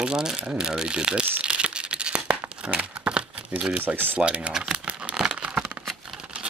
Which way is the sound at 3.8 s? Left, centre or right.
Right.